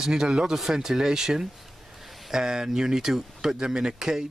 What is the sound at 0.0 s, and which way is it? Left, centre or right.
Speech, centre.